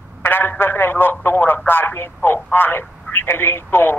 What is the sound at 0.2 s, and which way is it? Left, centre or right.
A man's voice, left.